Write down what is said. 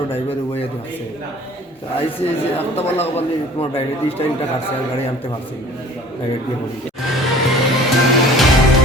Driver উবাইয়া দেখছে। তো আইসে আইসে একটা পাল্লা পারলে তোমার ড্রাইভার দিয়ে স্টারিংটা কাটছে, আর গাড়ি আনতে পারছি না, ড্রাইভার দিয়ে বলি।